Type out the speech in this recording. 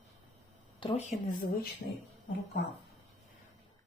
Трохи незвичний рукав.